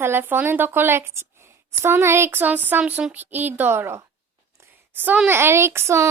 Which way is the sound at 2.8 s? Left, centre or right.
Right.